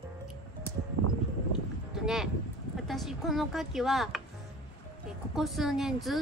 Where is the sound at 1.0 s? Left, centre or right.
Right.